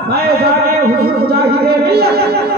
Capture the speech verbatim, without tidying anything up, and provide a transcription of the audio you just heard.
Faizan हुज़ूर मुजाहिद मिल्लत।